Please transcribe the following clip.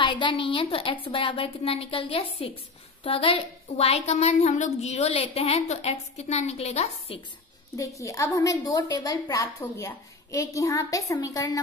फायदा नहीं है, तो x बराबर कितना निकल गया 6। तो अगर y का मान हम लोग 0 लेते हैं तो x कितना निकलेगा 6। देखिए अब हमें दो टेबल प्राप्त हो गया, एक यहाँ पे समीकरण।